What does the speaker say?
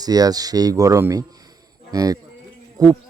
আর সেই গরমে খুব।